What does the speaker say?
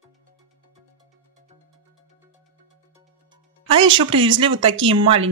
А еще привезли вот такие маленькие.